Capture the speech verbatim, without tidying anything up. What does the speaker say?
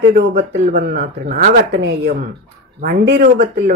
രൂപത്തിൽ വന്ന തൃണാവർത്തനെയും വണ്ടി രൂപത്തിൽ.